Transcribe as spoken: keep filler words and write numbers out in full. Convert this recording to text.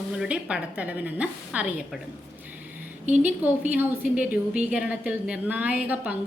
പടത്തലവനെന്ന് അറിയപ്പെടുന്നു. Indian coffee ഹൗസിന്റെ രൂപീകരണത്തിൽ നിർണായക പങ്ക്.